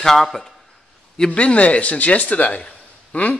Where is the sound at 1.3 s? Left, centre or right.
Left.